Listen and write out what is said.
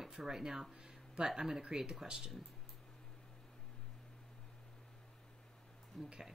For right now, but I'm going to create the question. Okay.